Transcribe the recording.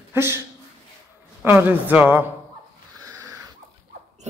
হুস, আরে যা।